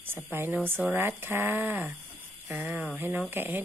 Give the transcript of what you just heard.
สไปโนซอรัสค่ะ อ้าว ให้น้องแกะให้